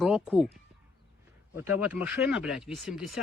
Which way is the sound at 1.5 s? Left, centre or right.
Centre.